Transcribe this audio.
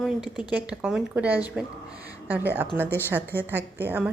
কমিউনিটিতে গিয়ে একটা কমেন্ট করে আসবেন, তাহলে আপনাদের সাথে থাকতে আমার।